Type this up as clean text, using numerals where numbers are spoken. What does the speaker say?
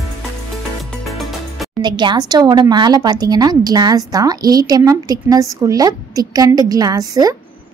இந்த கேஸ் ஸ்டவ்வோட மேலே பார்த்தீங்கன்னா கிளாஸ் தான். 8 mm திக்னஸ்க்குள்ள திக்கண்டு கிளாஸு.